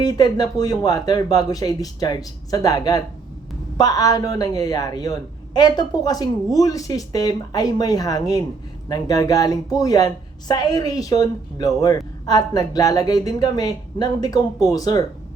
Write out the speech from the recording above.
Treated na po yung water bago siya i-discharge sa dagat. Paano nangyayari yon? Ito po kasing whole system ay may hangin. Nanggagaling po yan sa aeration blower. At naglalagay din kami ng decomposer.